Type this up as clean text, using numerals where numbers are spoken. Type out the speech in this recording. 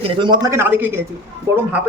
কিনেছি, ওই মদনাকে না দেখেই কিনেছি। গরম ভাপ।